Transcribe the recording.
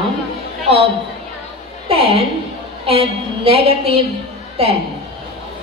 Of 10 and negative 10.